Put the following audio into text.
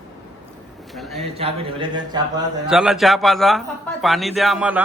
चहा बी ठेवले का? चहा पाजा. चला, चहा पाजा, पाणी द्या आम्हाला.